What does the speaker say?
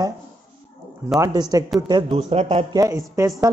है non destructive test. दूसरा type क्या है, स्पेशल।